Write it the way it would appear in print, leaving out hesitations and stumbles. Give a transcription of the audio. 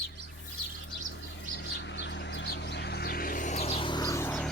(no speech)